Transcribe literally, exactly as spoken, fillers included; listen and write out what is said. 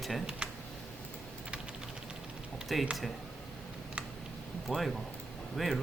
업데이트. 뭐야 이거? 왜 일로?